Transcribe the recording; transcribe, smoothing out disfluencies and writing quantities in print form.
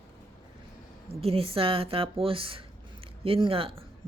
Ginisa, tapos yun nga.